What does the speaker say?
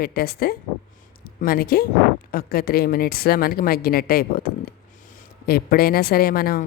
పెట్టేస్తే మనకి ఒక్క 3 మినిట్స్లో మనకి మగ్గినట్టు అయిపోతుంది. ఎప్పుడైనా సరే మనం.